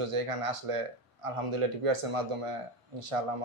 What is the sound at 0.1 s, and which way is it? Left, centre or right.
Speech, right.